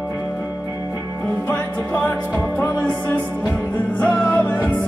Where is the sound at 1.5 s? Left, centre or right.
Left.